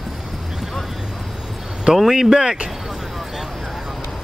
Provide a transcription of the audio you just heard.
Don't lean back.